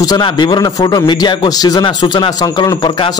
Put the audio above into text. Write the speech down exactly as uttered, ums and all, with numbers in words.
सूचना विवरण, फोटो मिडियाको सिर्जना, सूचना सङ्कलन, प्रकाशन।